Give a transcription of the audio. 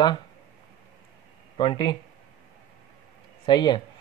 20, सही है।